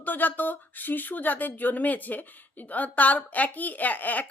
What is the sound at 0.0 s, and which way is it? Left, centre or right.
Speech, left.